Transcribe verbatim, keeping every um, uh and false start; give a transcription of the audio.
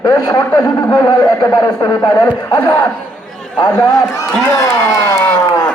এই শটটা যদি গোল হয়, একেবারে সেমিফাইনাল। আজাদ, আজাদ, না।